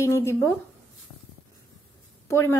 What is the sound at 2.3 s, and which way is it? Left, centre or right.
Speech, centre.